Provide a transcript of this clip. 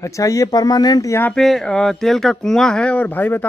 अच्छा, ये परमानेंट यहाँ पे तेल का कुआं है और भाई बता।